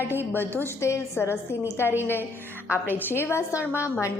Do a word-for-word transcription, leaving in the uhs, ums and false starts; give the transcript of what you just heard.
કાઢી બધું જ તેલ સરસથી નિતારીને આપણે જે વાસણમાં માંડવી.